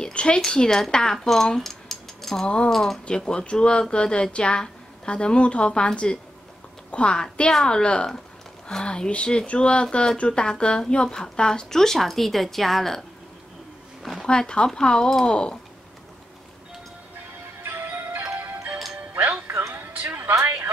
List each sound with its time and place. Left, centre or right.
0.0 s speech: centre
2.4 s a woman's voice: centre
2.7 s speech: centre
3.1 s a woman's voice: centre
14.2 s speech: centre
17.6 s music: right
19.7 s music: right